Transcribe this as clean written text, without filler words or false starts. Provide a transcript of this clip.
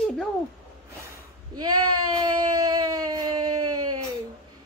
Blow. Yay!